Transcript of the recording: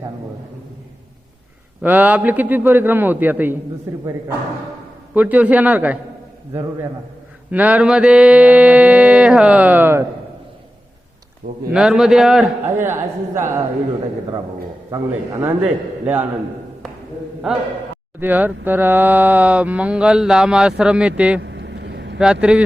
आपली किती परिक्रमा होती आता ही? दुसरी परिक्रमा. पुढच्या वर्षी येणार काय? जरूर येणार. नर्मदे हर. ओके. नर्मदे हर. अरे, अशीच व्हिडिओ टाकीत राहा भाऊ, चांगलं आहे, आनंद आहे, लय आनंद आहे. हा. नर्मदे हर. तर मंगलधाम आश्रम येथे रात्री.